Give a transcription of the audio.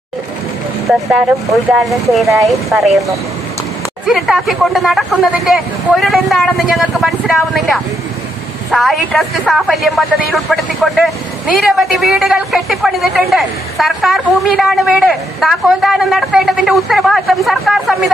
പ്രസ്ഥാനം ഉദ്ഘാടനം ചെയ്തതായി പറയുന്നു. ചിരുട്ടാക്കിക്കൊണ്ട് നടക്കുന്നതിന്റെ പൊരുളെന്താണെന്ന് ഞങ്ങൾക്ക് മനസ്സിലാവുന്നില്ല. സായി ട്രസ്റ്റ് സാഫല്യം പദ്ധതിയിൽ ഉൾപ്പെടുത്തിക്കൊണ്ട് നിരവധി വീടുകൾ കെട്ടിപ്പണിതിട്ടുണ്ട്. സർക്കാർ ഭൂമിയിലാണ് വീട്. താക്കോൽദാനം നടത്തേണ്ടതിന്റെ ഉത്തരവാദിത്തം സർക്കാർ സംവിധാനം.